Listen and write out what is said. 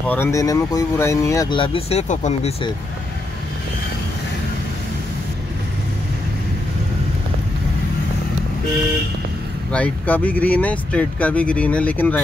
Horn देने में कोई बुराई नहीं है, अगला भी सेफ अपन भी सेफ। राइट का भी ग्रीन है, स्ट्रेट का भी ग्रीन है, लेकिन राइट।